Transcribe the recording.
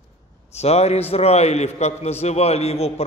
Царь Израилев, как называли его.